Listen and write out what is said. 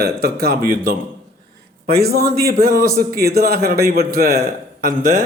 தற்காப்பு யுத்தம். பைசாந்திய பேரரசுக்கு எதிராக நடைபெற்ற அந்த